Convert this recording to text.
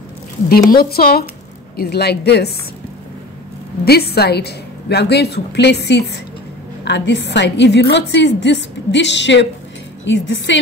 The motor is like this. This side, we are going to place it at this side. If you notice, this shape is the same.